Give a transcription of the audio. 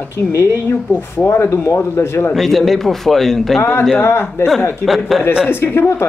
Aqui meio por fora do módulo da geladeira. Mas é meio por fora, não tá entendendo. Ah, tá. Deve ser aqui meio por fora. Deve ser isso que ele quer botar.